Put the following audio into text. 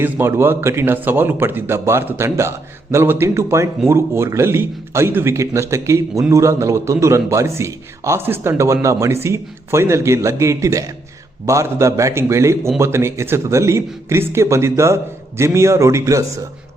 Chase ಮಾಡುವ ಕಠಿಣ ಸವಾಲು ಪಡೆದಿದ್ದ ಭಾರತ ತಂಡ 48.3 ಓವರ್ಗಳಲ್ಲಿ 5 ವಿಕೆಟ್ ನಷ್ಟಕ್ಕೆ 341 ರನ್ ಬಾರಿಸಿ ಆಸೀಸ್ ತಂಡವನ್ನ ಮಣಿಸಿ ಫೈನಲ್ಗೆ ಲಗ್ಗೆ ಇಟ್ಟಿದೆ. ಭಾರತದ ಬ್ಯಾಟಿಂಗ್ ವೇಳೆ ಒಂಬತ್ತನೇ ಎಸೆತದಲ್ಲಿ ಕ್ರೀಸ್ಗೆ ಬಂದಿದ್ದ ಜೆಮಿಮಾ ರೋಡ್ರಿಗಸ್.